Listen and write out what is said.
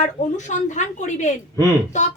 অনুসন্ধান করিবেন। তখন।